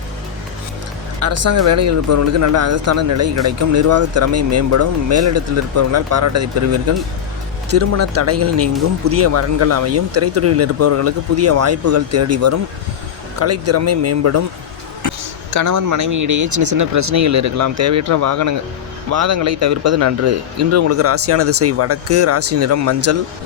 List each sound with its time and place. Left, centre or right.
1.2 s speech: right